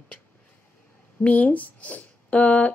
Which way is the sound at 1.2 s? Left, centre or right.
Centre.